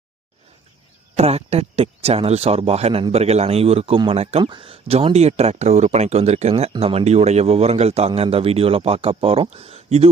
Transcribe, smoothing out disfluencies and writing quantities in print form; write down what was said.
Tractor tech channel சார்பாக நண்பர்கள் அனைவருக்கும் வணக்கம். John Deere tractor விற்பனைக்கு வந்திருக்குங்க. இந்த வண்டியுடைய விவரங்கள் தாங்க அந்த வீடியோவில் பார்க்க போகிறோம். இது